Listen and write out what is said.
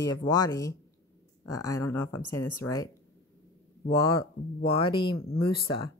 Of Wadi, I don't know if I'm saying this right, Wadi Musa.